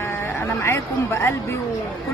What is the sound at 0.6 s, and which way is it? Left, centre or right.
Speech, left.